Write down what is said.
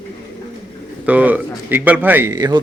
তো ইকবাল ভাই, এ।